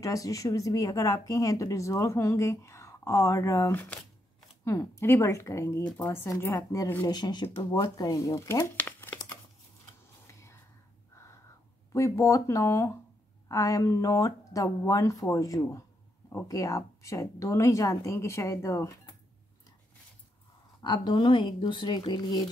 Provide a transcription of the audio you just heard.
Trust issues भी अगर आपके हैं तो रिजॉल्व होंगे और रिबिल्ड करेंगे ये पर्सन जो है अपने रिलेशनशिप पे वर्क करेंगे। Okay, we both know I am not the one for you. Okay, आप शायद दोनों ही जानते हैं कि शायद आप दोनों एक दूसरे के लिए।